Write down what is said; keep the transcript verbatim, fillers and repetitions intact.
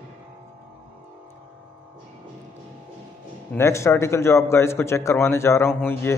Next article जो आप guys को चेक करवाने जा रहा हूँ ये।